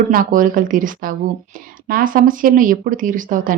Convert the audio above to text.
నా కోరికలు తీరుస్తావు? నా సమస్యలను ఎప్పుడు తీరుస్తావు తండ్రి?